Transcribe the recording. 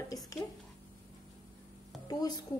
इसके 2 स्कूप।